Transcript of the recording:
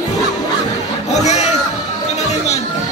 Okay, kanaliman.